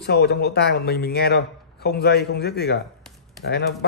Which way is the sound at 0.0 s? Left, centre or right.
Left.